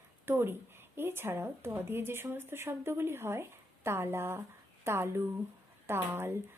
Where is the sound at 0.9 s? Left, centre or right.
Right.